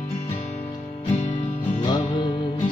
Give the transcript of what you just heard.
Lovers.